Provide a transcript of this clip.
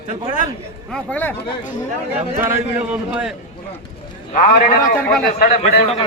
Ravareddy phone చేస్తాడు.